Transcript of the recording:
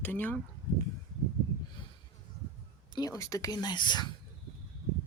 Дня. І ось такий низ.